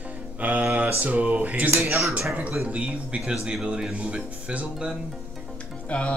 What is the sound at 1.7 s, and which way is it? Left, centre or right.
Speech, right.